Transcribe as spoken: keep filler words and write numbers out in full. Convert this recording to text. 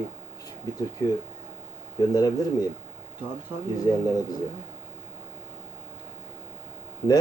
Küçük bir türkü gönderebilir miyim? Tabii tabii. İzleyenlere bize.